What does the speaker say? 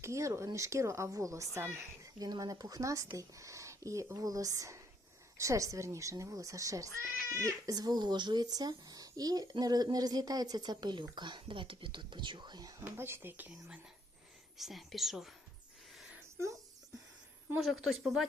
Шкіру, не шкіру, а волос сам. Він у мене пухнастий, і волос, шерсть, верніше, не волос, а шерсть, зволожується і не розлітається ця пилюка. Давай тобі тут почухаю. Бачите, який він у мене. Все, пішов. Ну, може, хтось побачить.